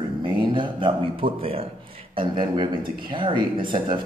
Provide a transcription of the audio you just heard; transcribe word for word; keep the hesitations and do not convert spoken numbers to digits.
Remainder that we put there. And then we're going to carry the set of